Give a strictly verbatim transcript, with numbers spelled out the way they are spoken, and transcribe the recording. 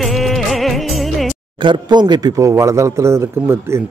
கற்போங்க இப்போ வலைதளத்தில் இருக்கும். என்.